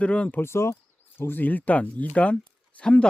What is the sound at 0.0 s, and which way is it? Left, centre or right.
Speech, left.